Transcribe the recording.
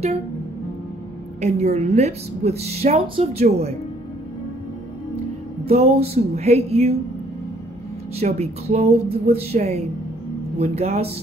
And your lips with shouts of joy. Those who hate you shall be clothed with shame. When God